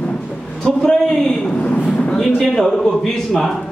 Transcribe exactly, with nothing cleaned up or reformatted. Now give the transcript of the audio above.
थुप्रै इन्टेन्टहरूको बिचमा।